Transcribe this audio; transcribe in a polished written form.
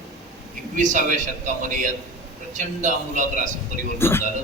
21व्या शतकामध्ये यात प्रचंड आमूलाग्र असं परिवर्तन झालं.